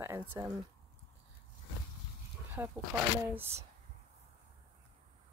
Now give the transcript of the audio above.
And some purple climbers.